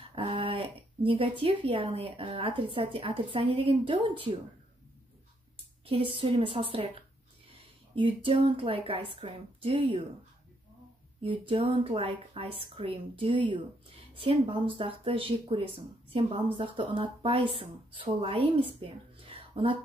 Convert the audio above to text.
Негатив, яғни отрицание деген don't you. Келесі сөйлеммен салыстырайық. You don't like ice cream, do you? You don't like ice cream, do you? Сен балмұздақты жек көресің, сен балмұздақты ұнатпайсың, солай емес пе?